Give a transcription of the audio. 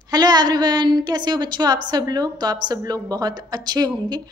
Hello everyone, कैसे हो बच्चों आप सब लोग? तो आप सब लोग बहुत अच्छे होंगे।